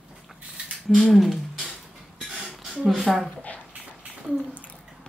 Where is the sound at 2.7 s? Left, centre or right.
Centre.